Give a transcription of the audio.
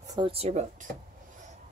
Floats your boat.